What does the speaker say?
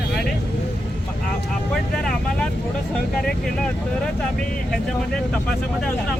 आणि आपण जर आम्हाला थोडं सहकार्य केलं तरच आम्ही ह्याच्यामध्ये तपासामध्ये अजून.